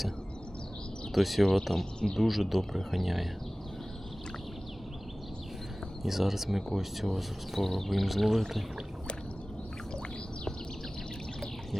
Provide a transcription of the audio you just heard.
Хтось його там дуже добре ганяє. І зараз ми когось цього спробуємо зловити.